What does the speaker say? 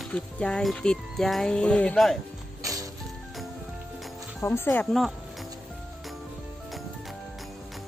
ติดใจติดใจ คนกินได้ ของแสบเนาะ